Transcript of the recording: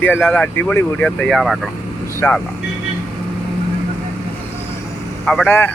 അല്ലാതെ അടിപൊളി വീഡിയോ തയ്യാറാക്കണം ഇൻഷാ അല്ലാ. അവിടെ.